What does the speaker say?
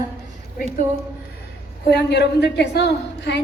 우리 또 고향 여러분들께서.